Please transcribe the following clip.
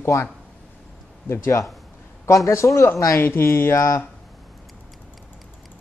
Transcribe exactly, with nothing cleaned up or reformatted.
Quan, được chưa? Còn cái số lượng này thì uh,